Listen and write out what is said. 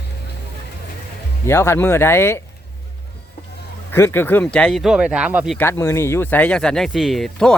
เดี๋ยวคันมือใด คืดก็คืมใจสิโทรไปถามว่าพี่กัดมือนี่อยู่ไสจังสันจังสี่โทร